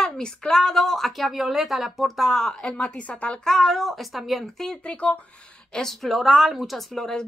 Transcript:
Almizclado, aquí a violeta le aporta el matiz atalcado, es también cítrico, es floral, muchas flores.